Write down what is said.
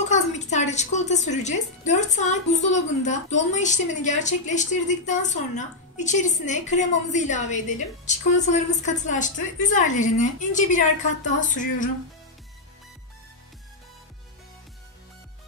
Çok az miktarda çikolata süreceğiz. 4 saat buzdolabında donma işlemini gerçekleştirdikten sonra içerisine kremamızı ilave edelim. Çikolatalarımız katılaştı. Üzerlerine ince birer kat daha sürüyorum.